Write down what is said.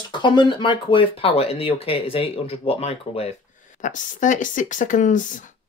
Common microwave power in the UK is 800 watt microwave. That's 36 seconds.